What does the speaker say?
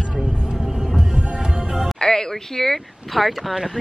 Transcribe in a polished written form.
All right, we're here parked on